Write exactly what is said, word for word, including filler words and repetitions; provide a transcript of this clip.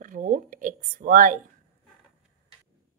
root x y.